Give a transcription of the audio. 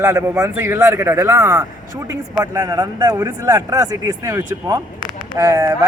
மனுஷன் இதெல்லாம் இருக்கட்டும், இதெல்லாம் ஷூட்டிங் ஸ்பாட்டில் நடந்த ஒரு சில அட்ராசிட்டிஸ்னே வச்சுப்போம்.